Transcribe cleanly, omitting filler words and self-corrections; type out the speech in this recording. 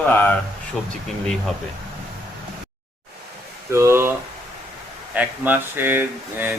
আর সবজি কিনলেই হবে। তো এক মাসের।